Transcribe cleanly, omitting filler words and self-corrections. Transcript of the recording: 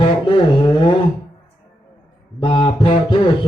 เพราะโมโห บาปเพราะโทโส